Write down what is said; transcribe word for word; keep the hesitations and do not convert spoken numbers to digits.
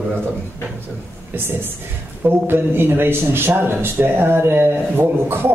Berätta. Precis. Open Innovation Challenge, det är eh, Volvo.